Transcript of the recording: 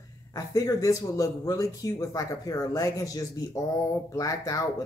I figured this would look really cute with like a pair of leggings, just be all blacked out with